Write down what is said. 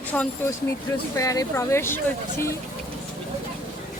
সন্তোষ মিত্র স্কোয়ারে প্রবেশ করছি।